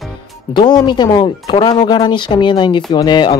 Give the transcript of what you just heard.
どう見ても虎の柄にしか見えないんですよね。